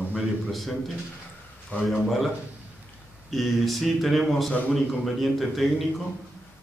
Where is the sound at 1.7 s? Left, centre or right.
Left.